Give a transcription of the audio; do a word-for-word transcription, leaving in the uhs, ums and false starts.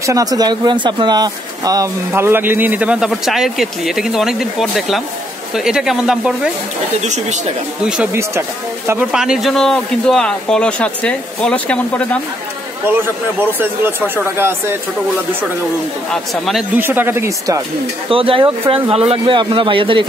আছে। যাই হোক ফ্রেন্ডস, আপনারা ভালো লাগলে নিয়ে নিতে পারেন। তারপর চায়ের কেতলি, এটা কিন্তু অনেকদিন পর দেখলাম, তো এটা কেমন দাম পড়বে? এটা দুশো বিশ টাকা। দুইশো বিশ টাকা। তারপর পানির জন্য কিন্তু কলস আছে, কলস কেমন করে দাম? কলস আপনার বড় সাইজ গুলো ছশো টাকা আছে, ছোটগুলো দুশো টাকা পর্যন্ত। আচ্ছা, মানে দুইশো টাকা থেকে স্টার্ট। তো যাই হোক ফ্রেন্ডস, ভালো লাগবে আপনারা ভাইয়াদের।